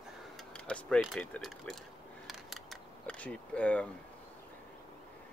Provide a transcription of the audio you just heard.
I spray painted it with a cheap.